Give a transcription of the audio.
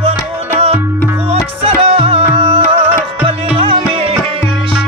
ونو نه، خو اکثره خپلې رامې هېرې شي.